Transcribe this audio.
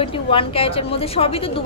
21 ক্যারেটের মধ্যে সবই তো।